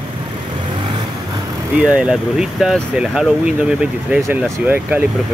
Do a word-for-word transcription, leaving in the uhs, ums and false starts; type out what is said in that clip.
Día de las Brujitas, del Halloween dos mil veintitrés en la ciudad de Cali.